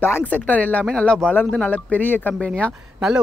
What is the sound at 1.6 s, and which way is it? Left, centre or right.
Speech, left.